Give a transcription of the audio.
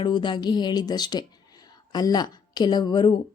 ಮಾಡುವುದಾಗಿ ಹೇಳಿದ್ದಷ್ಟೇ ಅಲ್ಲ, ಕೆಲವರು.